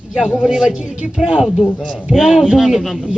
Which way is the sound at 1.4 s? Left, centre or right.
Centre.